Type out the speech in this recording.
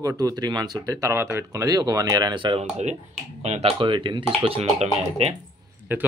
ఒక 2-3 మంత్స్ ఉంటాయి. తర్వాత పెట్టుకున్నది ఒక 1 ఇయర్ అయినా సరే ఉంటుంది. కొంచెం తక్కువ పెట్టింది తీసుకొచ్చింది మొత్తమే అయితే.